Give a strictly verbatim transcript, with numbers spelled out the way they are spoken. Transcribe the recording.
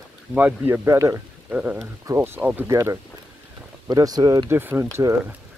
Might be a better uh, cross altogether, but that's a different uh,